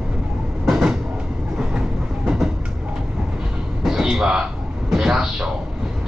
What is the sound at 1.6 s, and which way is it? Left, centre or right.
Train, centre.